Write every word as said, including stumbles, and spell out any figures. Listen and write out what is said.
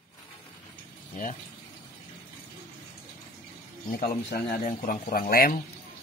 Ya. Ini kalau misalnya ada yang kurang-kurang lem,